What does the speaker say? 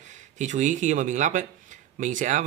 Thì chú ý khi mà mình lắp ấy, mình sẽ